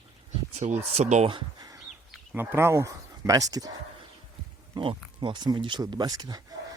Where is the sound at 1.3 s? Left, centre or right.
Right.